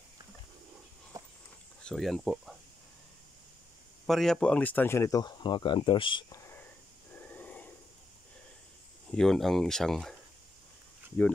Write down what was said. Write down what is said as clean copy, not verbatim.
So yan po. Pareha po ang distansya nito mga ka-hunters. Yun ang isang, yun.